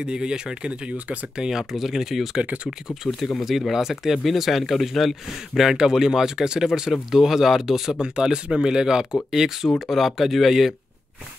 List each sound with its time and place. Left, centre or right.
0.0 s speech: right
1.5 s speech: centre
3.3 s speech: centre
5.6 s speech: centre